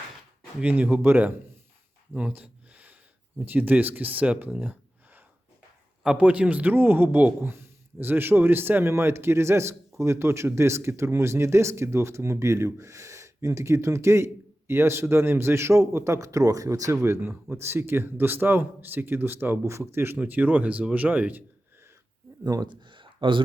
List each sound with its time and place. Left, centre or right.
0.6 s a man's voice: right
2.1 s a sound: right
3.4 s a man's voice: right
15.9 s speech: right
16.1 s speech: right
16.9 s speech: right
17.2 s speech: right
17.6 s speech: right
19.6 s speech: right
20.1 s a man's voice: right